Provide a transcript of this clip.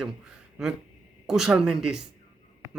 আমি কুশাল মেন্ডিস।